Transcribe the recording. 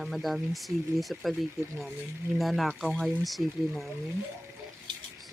Madaming sili sa paligid namin. Ninanakaw nga yung sili namin.